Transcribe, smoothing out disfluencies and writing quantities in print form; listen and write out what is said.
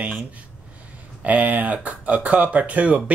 Beans and a cup or two of